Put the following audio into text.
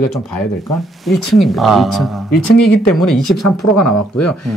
좀 봐야 될 건 1층입니다. 1층. 1층이기 때문에 23%가 나왔고요.